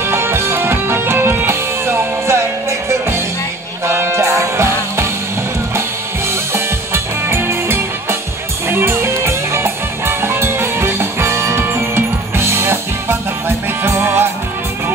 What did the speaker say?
ส่งแสงไม่ขึ้นกินน้องจากกัน ที่ฟันทำไมไม่ทวน